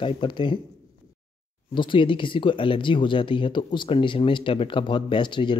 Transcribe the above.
करते हैं। दोस्तों यदि किसी को एलर्जी हो जाती है तो उस कंडीशन में इस टैबलेट का बहुत बेस्ट रिजल्ट।